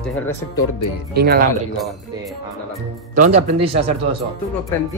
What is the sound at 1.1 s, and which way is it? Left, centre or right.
Speech, right.